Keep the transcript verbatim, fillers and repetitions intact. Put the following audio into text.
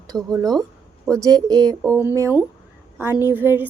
হলো ওজে এ ও মেউ আনিভের।